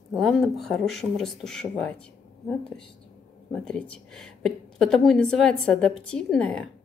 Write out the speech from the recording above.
Главное по-хорошему растушевать. Да, то есть, смотрите. Потому и называется адаптивная.